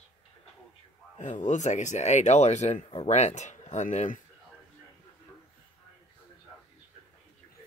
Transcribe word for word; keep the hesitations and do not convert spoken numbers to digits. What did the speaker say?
It looks like it's eight dollars in a rent on them.